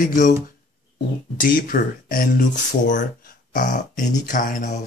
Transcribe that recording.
Go deeper and look for any kind of.